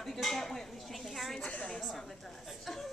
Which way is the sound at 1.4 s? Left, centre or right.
Left.